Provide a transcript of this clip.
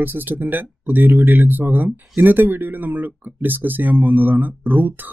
സിസ്റ്റത്തിന്റെ പുതിയൊരു വീഡിയോയിലേക്ക് സ്വാഗതം. ഇന്നത്തെ വീഡിയോയിൽ നമ്മൾ ഡിസ്കസ് ചെയ്യാൻ പോകുന്നതാണ് റൂത്ത്.